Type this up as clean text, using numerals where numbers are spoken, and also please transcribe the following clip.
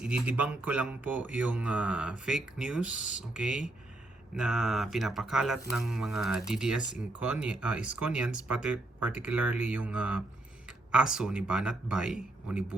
Ididibang ko lang po yung fake news, okay, na pinapakalat ng mga DDS Iskonians, particularly yung aso ni Banat By o ni.